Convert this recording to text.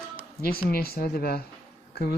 Geçin gençler, hadi be. Kıbrıs.